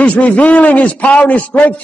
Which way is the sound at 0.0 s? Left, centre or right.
Left.